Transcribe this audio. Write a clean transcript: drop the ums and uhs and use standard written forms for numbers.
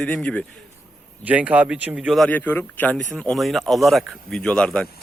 Dediğim gibi Cenk abi için videolar yapıyorum. Kendisinin onayını alarak videolardan.